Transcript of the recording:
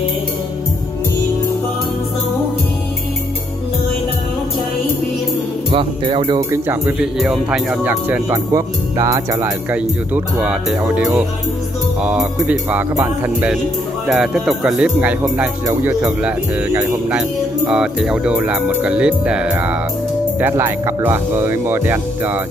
Vâng, Tế Audio kính chào quý vị yêu âm thanh âm nhạc trên toàn quốc đã trở lại kênh YouTube của Tế Audio. Quý vị và các bạn thân mến, để tiếp tục clip ngày hôm nay, giống như thường lệ thì ngày hôm nay Tế Audio làm một clip để test lại cặp loa với model.